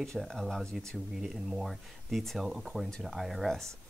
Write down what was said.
That allows you to read it in more detail according to the IRS.